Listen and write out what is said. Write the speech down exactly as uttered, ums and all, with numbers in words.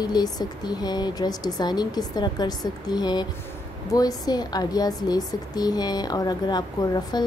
ले सकती हैं, ड्रेस डिज़ाइनिंग किस तरह कर सकती हैं, वो इससे आइडियाज़ ले सकती हैं। और अगर आपको रफ़ल।